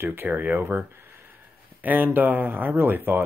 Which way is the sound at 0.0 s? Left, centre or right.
Right.